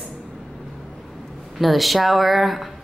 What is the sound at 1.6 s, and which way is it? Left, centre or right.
A woman's voice, centre.